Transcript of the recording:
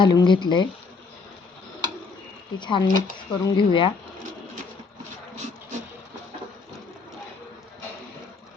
घालून घेतलं आहे. ते छान मिक्स करून घेऊया.